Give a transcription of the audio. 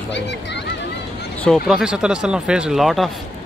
So Prophet ﷺ faced a lot of